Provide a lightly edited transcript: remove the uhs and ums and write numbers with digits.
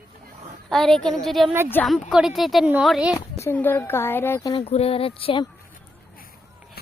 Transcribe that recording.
আর এখানে যদি আমরা জাম্প করি তো এটা নড়ে। সুন্দর গায়েরা এখানে ঘুরে বেড়াচ্ছে।